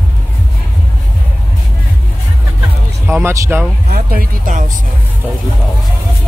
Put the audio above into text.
How much daw? Ah, 30,000. 30,000.